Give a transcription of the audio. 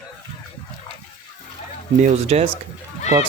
News desk.